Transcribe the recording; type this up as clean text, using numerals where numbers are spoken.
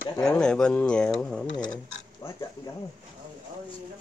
Rắn này bên nhà của hổm nè. Quá trời rắn rồi.